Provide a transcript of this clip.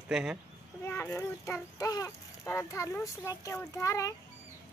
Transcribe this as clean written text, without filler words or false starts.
हैं। अभी हम लोग उतरते हैं, थोड़ा धनुष लेके उधर है।